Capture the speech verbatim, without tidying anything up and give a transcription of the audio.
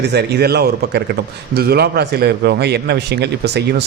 சரி சார், இதெல்லாம் ஒரு பக்கம் இருக்கட்டும். இந்த துலாம் ராசியில் இருக்கிறவங்க என்ன விஷயங்கள் இப்போ செய்யணும்?